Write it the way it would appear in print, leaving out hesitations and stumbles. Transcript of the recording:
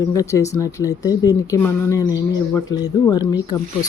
విధంగా చేసినట్లయితే దీనికి మనం నేనేమి ఇవ్వట్లేదు, వర్మీ కంపోస్ట్.